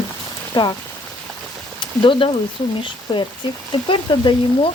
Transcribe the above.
Так, додали суміш перців. Тепер додаємо.